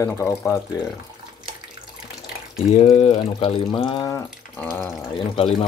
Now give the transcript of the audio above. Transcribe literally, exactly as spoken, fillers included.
Anu kaopat ya. Ieu anu kalima, ah, ieu anu kalima.